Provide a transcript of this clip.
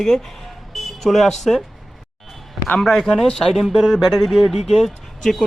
থেকে চলে আসছে। আমরা এখানে 60 এম্পিয়ারের ব্যাটারি দিয়ে এটিকে চেক।